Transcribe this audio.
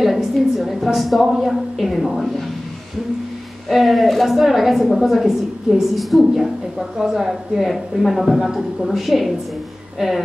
La distinzione tra storia e memoria. La storia, ragazzi, è qualcosa che si studia, è qualcosa che prima hanno parlato di conoscenze.